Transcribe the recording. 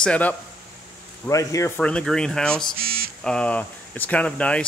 Setup right here for in the greenhouse. It's kind of nice.